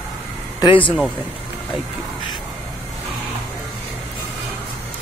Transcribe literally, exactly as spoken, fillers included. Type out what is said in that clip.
três e noventa. Aí que luxo.